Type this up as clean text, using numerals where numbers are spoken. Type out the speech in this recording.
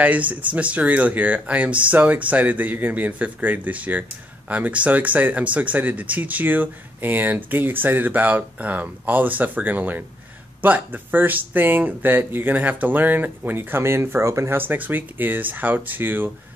Guys, it's Mr. Riedel here. I am so excited that you're going to be in fifth grade this year. I'm so excited to teach you and get you excited about all the stuff we're going to learn. But the first thing that you're going to have to learn when you come in for open house next week is how to